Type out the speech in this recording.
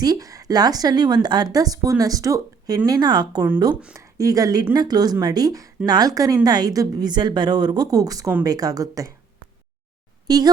ಲಾಸ್ಟಲ್ಲಿ ಒಂದು ಅರ್ಧ ಸ್ಪೂನಷ್ಟು ಎಣ್ಣೆನ ಹಾಕ್ಕೊಂಡು ಈಗ ಲಿಡ್ನ ಕ್ಲೋಸ್ ಮಾಡಿ 4ರಿಂದ 5 ವಿಸಲ್ ಬರೋವರೆಗೂ ಕೂಗಿಸ್ಕೊಬೇಕಾಗುತ್ತೆ. ಈಗ.